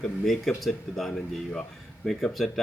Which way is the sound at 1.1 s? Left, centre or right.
Centre.